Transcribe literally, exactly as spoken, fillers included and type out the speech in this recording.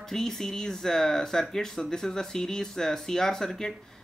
Three series uh, circuits. So this is the series uh, C R circuit.